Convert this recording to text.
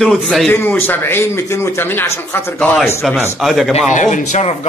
290. 270، 280 عشان خاطر جواهر طيب تمام. ادي يا جماعة اهو. بنشرف.